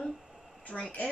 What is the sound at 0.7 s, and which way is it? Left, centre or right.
Speech, left.